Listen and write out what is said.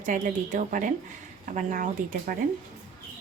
চাইলে দিতেও পারেন, আবার নাও দিতে পারেন।